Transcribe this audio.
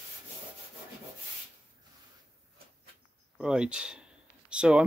Right, so I'm